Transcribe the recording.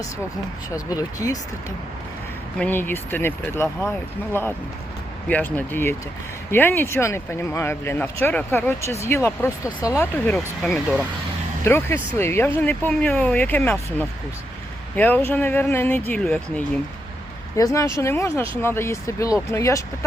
Свого. Зараз будуть їсти там. Мені їсти не предлагають. Ну ладно, я ж на дієті. Я нічого не розумію, блін. А вчора, коротше, з'їла просто салат, огірок з помідором, трохи слив. Я вже не пам'ятаю, яке м'ясо на вкус. Я вже, мабуть, неділю як не їм. Я знаю, що не можна, що треба їсти білок, але я ж питаю.